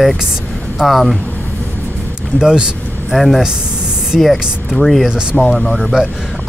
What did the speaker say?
Those and the CX3 is a smaller motor, but